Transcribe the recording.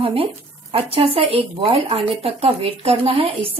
हमें अच्छा सा एक बॉयल आने तक का वेट करना है। इस